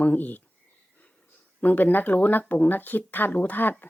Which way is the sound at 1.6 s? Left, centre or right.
Left.